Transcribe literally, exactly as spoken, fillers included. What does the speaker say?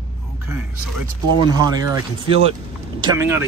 Okay, so it's blowing hot air. I can feel it coming out of